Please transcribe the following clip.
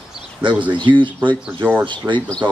That was a huge break for George Strait because